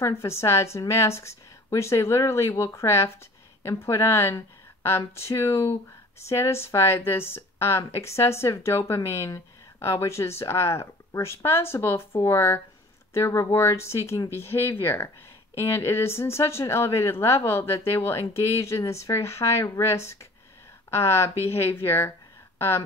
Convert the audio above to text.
Facades and masks, which they literally will craft and put on to satisfy this excessive dopamine, which is responsible for their reward-seeking behavior. And it is in such an elevated level that they will engage in this very high-risk behavior.